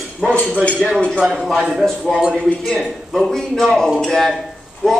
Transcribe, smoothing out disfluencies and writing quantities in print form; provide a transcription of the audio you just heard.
Most of us generally try to provide the best quality we can, but we know that quality.